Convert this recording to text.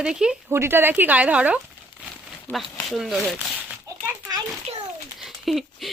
দেখি হুডিটা দেখি, গায়ে ধরো। বাহ, সুন্দর হয়েছে।